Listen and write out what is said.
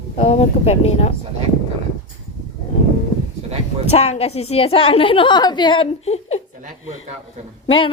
เออมันก็แบบนี้เนาะ สแลกกันนะ สแลกเบอร์ ช่างก็สิเสียช่างแน่เนาะเปลี่ยน สแลกเบอร์ 9กันนะ แม่น.